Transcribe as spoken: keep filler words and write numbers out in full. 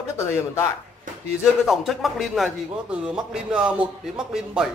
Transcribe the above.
Nhất tại thời điểm hiện tại. Thì riêng cái dòng check Marlin này thì có từ Marlin một đến Marlin bảy.